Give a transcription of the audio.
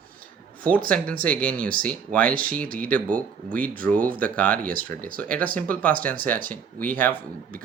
Fourth sentence again you see, while she read a book, we drove the car yesterday. So এটা simple past টেন্সে আছে। We have.